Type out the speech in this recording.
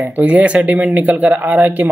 तो ये सेंटीमेंट निकल कर आ रहा है कि।